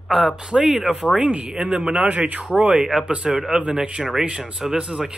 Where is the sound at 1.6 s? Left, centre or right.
Right.